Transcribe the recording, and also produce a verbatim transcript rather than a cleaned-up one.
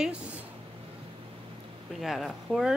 We got a horse.